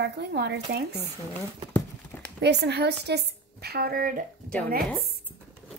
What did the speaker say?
Sparkling water things. We have some Hostess powdered donuts.